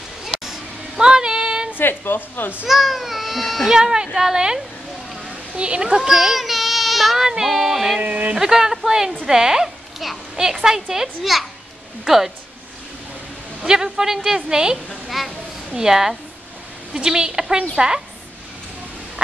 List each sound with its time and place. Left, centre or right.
0.2 s a sound: centre
1.8 s a woman's voice: left
2.6 s speech: centre
3.7 s a woman's voice: centre
5.6 s a woman's voice: right
6.0 s child singing: centre
7.4 s speech: centre
8.0 s speech: right
8.4 s a woman's voice: centre
13.6 s a woman's voice: centre
15.0 s speech: centre
15.7 s a woman's voice: centre